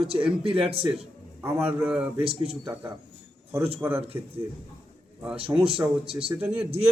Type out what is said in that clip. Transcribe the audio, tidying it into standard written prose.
হচ্ছে এমপি ল্যাডসের আমার বেশ কিছু টাকা খরচ করার ক্ষেত্রে সমস্যা হচ্ছে, সেটা নিয়ে।